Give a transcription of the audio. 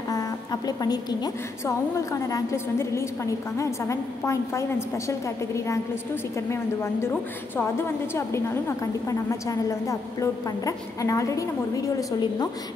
Apply பண்ணியிருக்கீங்க. So அவங்களுக்கான rank list வந்து ரிலீஸ் பண்ணியிருக்காங்க. And 7.5 and special category rank லிஸ்ட்டும் சீக்கிரமே வந்து வந்துடும். ஸோ அது வந்துச்சு அப்படின்னாலும் நான் கண்டிப்பாக நம்ம சேனலில் வந்து அப்லோட் பண்ணுறேன். அண்ட் ஆல்ரெடி நம்ம ஒரு வீடியோவில் சொல்லியிருந்தோம்.